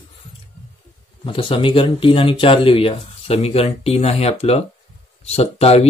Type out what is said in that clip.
आता समीकरण 3 आणि 4 लिहूया. समीकरण 3 आहे आपलं 27.